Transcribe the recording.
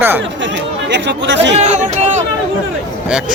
185।